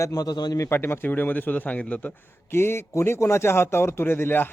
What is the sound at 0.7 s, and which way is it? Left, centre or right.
Speech, left.